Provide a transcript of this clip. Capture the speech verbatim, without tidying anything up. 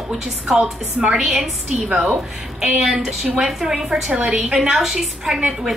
Which is called Smarty and Stevo, and she went through infertility and now she's pregnant with